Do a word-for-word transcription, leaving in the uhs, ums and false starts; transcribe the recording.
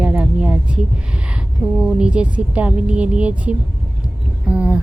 আর আমি আছি। তো নিজের সিটটা আমি নিয়ে নিয়েছি।